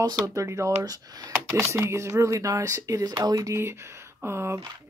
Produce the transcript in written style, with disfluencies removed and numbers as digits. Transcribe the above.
Also $30. This thing is really nice. It is LED.